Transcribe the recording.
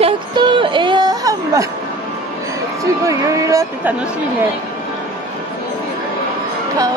100トンエアハンマー。すごいいろいろあって楽しいね。かわ